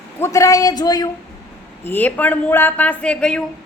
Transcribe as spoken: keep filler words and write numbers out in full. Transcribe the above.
કૂતરાએ જોયું, એ પણ મૂળા પાસે ગયું.